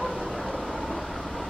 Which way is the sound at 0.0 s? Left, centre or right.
Centre.